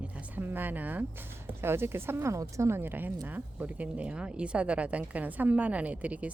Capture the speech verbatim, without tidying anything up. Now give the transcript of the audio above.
삼만 원. 자, 어저께 삼만 오천 원이라 했나 모르겠네요. 이사도라 덩크는 삼만 원에 드리겠습니다.